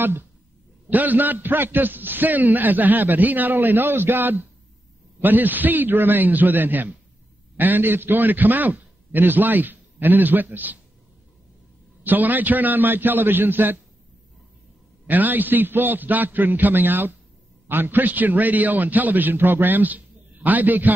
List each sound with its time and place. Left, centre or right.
0.8 s a man's voice: right
12.0 s a man's voice: right
15.0 s a man's voice: right